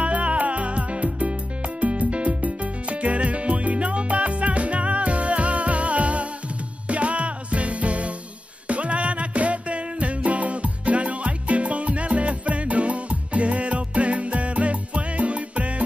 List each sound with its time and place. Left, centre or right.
0.0 s music: right